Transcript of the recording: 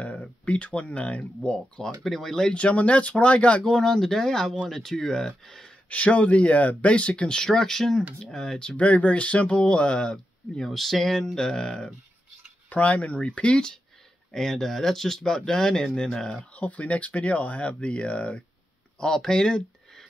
B-29 wall clock. But anyway, ladies and gentlemen, that's what I got going on today. I wanted to show the basic construction. It's very, very simple. You know, sand, prime, and repeat. And that's just about done. And then hopefully next video I'll have the all painted.